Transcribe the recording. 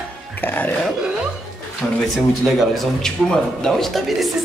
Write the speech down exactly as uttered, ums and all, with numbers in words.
Caramba. Mano, vai ser muito legal. Eles vão tipo, mano, da onde tá vindo esses